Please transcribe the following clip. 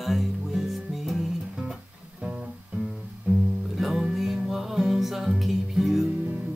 Night with me, but lonely walls, I'll keep you.